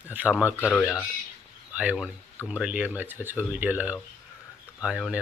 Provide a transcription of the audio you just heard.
ऐसा मत करो यार भाई होने, तुम्हारे लिए मैं अच्छे अच्छे वीडियो लगाऊँ। तो भाई होने।